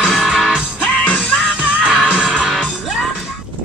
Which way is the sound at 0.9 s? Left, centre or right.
Left.